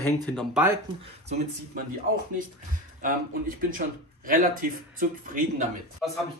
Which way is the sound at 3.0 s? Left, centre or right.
Right.